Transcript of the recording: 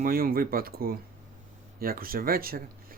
Моєму випадку, як вже вечір.